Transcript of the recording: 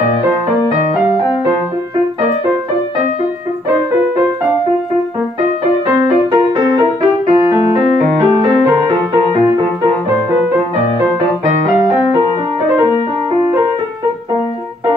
(no speech)